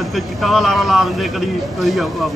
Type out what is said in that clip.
کٹاں دا لارا لا دیندے کدی کدی۔